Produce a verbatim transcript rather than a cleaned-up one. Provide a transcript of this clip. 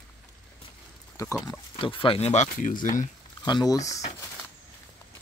To come back, to find you back using her nose.